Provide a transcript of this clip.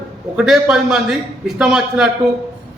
ఒకటే 10 మంది ఇష్టం వచ్చినట్టు.